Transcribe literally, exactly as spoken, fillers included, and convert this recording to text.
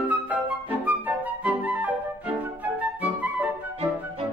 (no speech)